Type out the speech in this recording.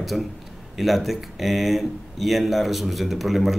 Python y LaTeX y en la resolución de problemas.